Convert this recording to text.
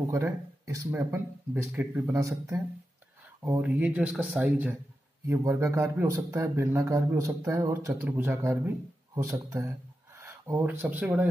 Cooker है, इसमें अपन biscuit भी बना सकते हैं। और ये जो इसका साइज है ये वर्गाकार भी हो सकता है, बेलनाकार भी हो सकता है और चतुर्भुजाकार भी हो सकता है। और सबसे बड़ा।